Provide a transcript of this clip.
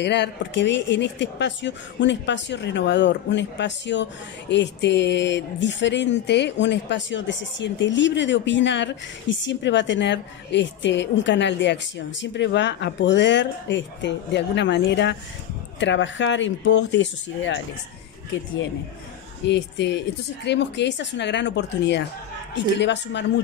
Porque ve en este espacio un espacio renovador, un espacio diferente, un espacio donde se siente libre de opinar y siempre va a tener un canal de acción, siempre va a poder de alguna manera trabajar en pos de esos ideales que tiene. Entonces creemos que esa es una gran oportunidad y que le va a sumar mucho.